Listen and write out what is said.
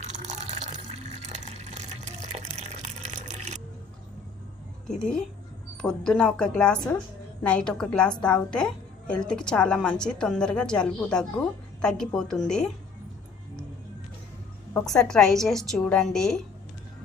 ఇది పొద్దున ఒక గ్లాసు, నైట్ ఒక గ్లాస్ తాగితే హెల్త్కి చాలా మంచి, తొందరగా జలుబు దగ్గు తగ్గిపోతుంది. ఒకసారి ట్రై చేసి చూడండి.